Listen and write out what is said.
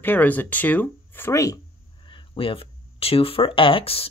Pair is a 2, 3. We have 2 for X.